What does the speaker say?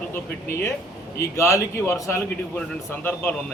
పెట్టినయే ఈ గాలికి వర్షాలకి ఇడిగిపోయినటువంటి సందర్భాలు ఉన్నాయి.